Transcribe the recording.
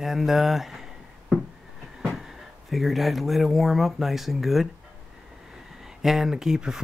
And figured I'd let it warm up nice and good. And to keep it from